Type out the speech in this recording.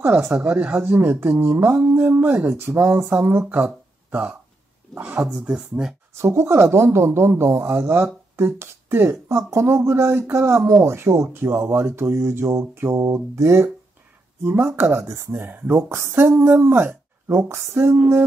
から下がり始めて2万年前が一番寒かったはずですね。そこからどんどんどんどん上がってきて、このぐらいからもう氷期は終わりという状況で、今からですね、6000年前。6000年